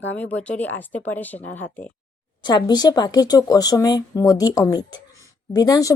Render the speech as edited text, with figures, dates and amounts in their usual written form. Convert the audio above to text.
আগামী বছরই আসতে পারে সেনার হাতে। 26-এ পাখির চোখ অসমে মোদি অমিত। বিধানসভা।